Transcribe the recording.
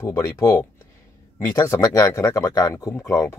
ผู้บริโภค มีทั้งสำนักงานคณะกรรมการคุ้มครอง